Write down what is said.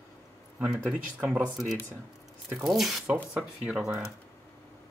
На металлическом браслете. Стекло у часов сапфировое.